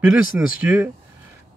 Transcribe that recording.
Bilirsiniz ki,